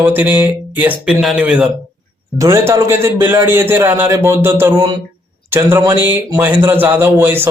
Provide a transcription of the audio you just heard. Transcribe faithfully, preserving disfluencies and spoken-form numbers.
वतीने एसपींना निवेदन. धुळे तालुक्यातील बिलाडी येथे राहणारे बौद्ध तरुण चंद्रमणी महेंद्र जाधव, वय.